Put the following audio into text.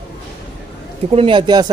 तिकडून या त्या.